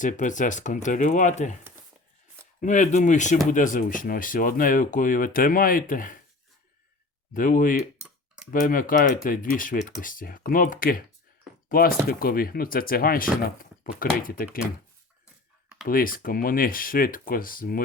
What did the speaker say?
Цей процес контролювати. Ну, я думаю, що буде зручно. Ось одною рукою ви тримаєте, другою перемикаєте дві швидкості. Кнопки пластикові, ну, це циганщина, покриті таким блиском. Вони швидко.